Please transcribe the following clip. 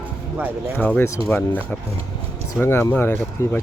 ไหวไปแล้ว ท้าวเวสสุวรรณนะครับผมสวยงามมากเลยครับที่วัด